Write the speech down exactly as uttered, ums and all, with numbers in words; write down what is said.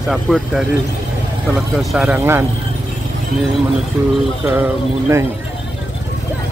Cabut dari Telaga Sarangan ini menuju ke Muneng.